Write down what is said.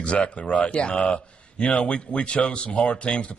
Exactly right. Yeah. And, you know, we chose some hard teams to